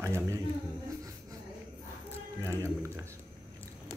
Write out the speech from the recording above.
Ayamnya ini. Ini ayam ini guys.